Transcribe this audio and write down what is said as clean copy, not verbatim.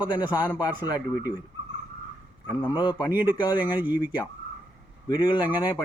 അപ്പോൾ തന്നെ സാധനം പാഴ്സലായിട്ട് വീട്ടിൽ വരും. കാരണം നമ്മൾ പണിയെടുക്കാതെ എങ്ങനെ ജീവിക്കാം, വീടുകളിൽ എങ്ങനെ.